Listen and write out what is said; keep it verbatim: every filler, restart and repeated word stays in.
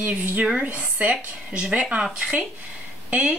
Vieux, sec, je vais encrer et